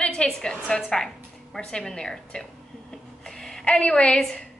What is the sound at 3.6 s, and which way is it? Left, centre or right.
Speech, left.